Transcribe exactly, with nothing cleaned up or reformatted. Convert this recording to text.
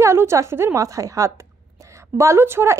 আলু চাষিদের মাথায় হাত। বালুছড়া।